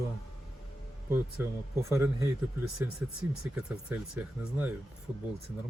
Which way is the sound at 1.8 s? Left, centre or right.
Centre.